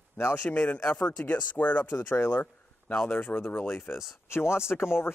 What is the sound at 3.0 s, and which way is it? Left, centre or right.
Speech, left.